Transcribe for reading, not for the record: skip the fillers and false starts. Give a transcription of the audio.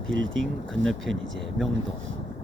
빌딩 건너편 이제 명동.